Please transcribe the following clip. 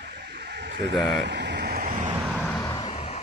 So that.